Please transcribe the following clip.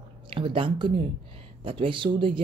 En we danken u dat wij zo de